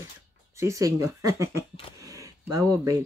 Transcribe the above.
Sí, señor. Va a volver.